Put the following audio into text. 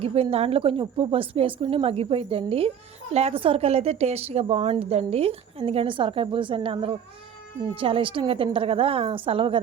మగ్గిపోయిన దాంట్లో కొంచెం ఉప్పు పసుపు వేసుకుంటే మగ్గిపోయిద్దండి. లేత సొరకాయలు అయితే టేస్ట్గా బాగుంటుందండి. ఎందుకంటే సొరకాయ పులుసు అంటే అందరూ చాలా ఇష్టంగా తింటారు కదా, సలవ కదా.